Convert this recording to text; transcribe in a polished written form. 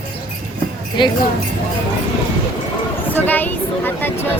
So guys, आता.